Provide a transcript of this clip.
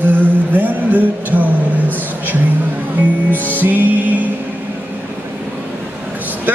Than the tallest tree you see.